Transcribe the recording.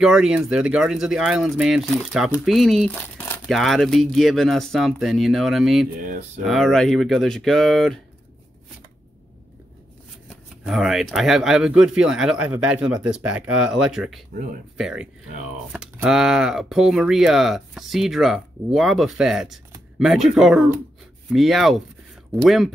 Guardians. They're the Guardians of the Islands, man. Tapu Fini. Gotta be giving us something, you know what I mean? Yes, sir. All right, here we go. There's your code. All right, I have a good feeling. I have a bad feeling about this pack. Electric. Really? Fairy. Oh. Pol Maria, Cedra, Wobbuffet, Magikarp, Meowth, Wimp.